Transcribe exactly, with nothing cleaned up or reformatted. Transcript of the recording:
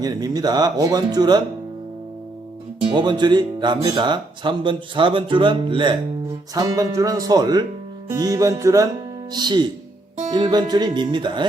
미입니다. 오 번 줄은 오 번 줄이 라입니다. 삼 번, 사 번 줄은 레, 삼 번 줄은 솔, 이 번 줄은 시, 일 번 줄이 미입니다.